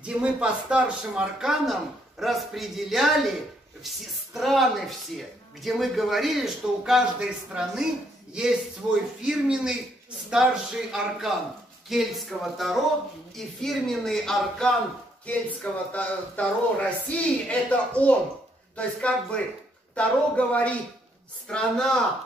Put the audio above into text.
Где мы по старшим арканам распределяли все страны все, где мы говорили, что у каждой страны есть свой фирменный старший аркан кельтского таро, и фирменный аркан кельтского таро России — это он. То есть как бы таро говорит, страна